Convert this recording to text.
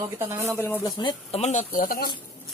Kalau kita nahan sampai 15 menit, temen datang kan?